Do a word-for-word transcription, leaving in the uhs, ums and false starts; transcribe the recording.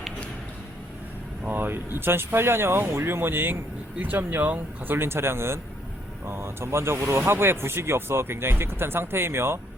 어, 이천십팔 년형 올뉴모닝 일 점 영 가솔린 차량은 어, 전반적으로 하부에 부식이 없어 굉장히 깨끗한 상태이며